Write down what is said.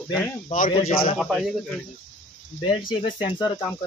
Bar code जैसा। आप आइएगा तो बेल्ट से बस सेंसर काम कर।